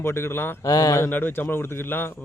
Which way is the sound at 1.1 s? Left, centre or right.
Left.